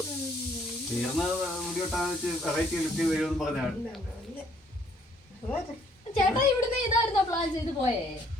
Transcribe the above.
തീർന്ന മുടി വെട്ടാന്ന് വെച്ച് വെറൈറ്റി ലുക്കിൽ വരുമെന്ന് പറഞ്ഞാണ്. ചേട്ടാ, ഇവിടുന്ന് ഇതായിരുന്നോ പ്ലാൻ ചെയ്ത് പോയേ?